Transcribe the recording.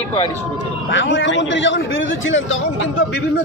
Inquiry শুরু করুন। মুখ্যমন্ত্রী যখন বিরোধী ছিলেন তখন কিন্তু বিভিন্ন।